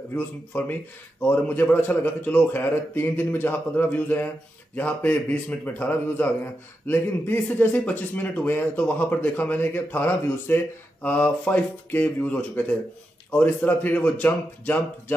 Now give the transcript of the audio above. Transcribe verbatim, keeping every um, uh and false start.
Views for me. और मुझे बड़ा अच्छा लगा कि चलो खैर है, तीन दिन में जहाँ पंद्रह व्यूज़ आए हैं, यहाँ पे बीस मिनट में अठारह व्यूज़ आ गए हैं। लेकिन बीस से जैसे ही पच्चीस मिनट हुए हैं तो वहाँ पर देखा मैंने कि अठारह व्यूज़ से फाइव के व्यूज़ हो चुके थे। और इस तरह फिर वो जंप जंप।